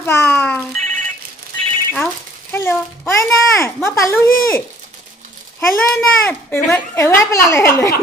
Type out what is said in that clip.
বা আৰু হেল্ল' ঐ নাই, মই পালোহি। হেল্ল' নাই, এৰুৱাই পেলালে। হেল্ল'।